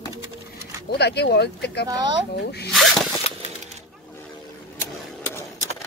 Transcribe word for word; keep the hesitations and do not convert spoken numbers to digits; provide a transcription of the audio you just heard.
好大機會即刻冇。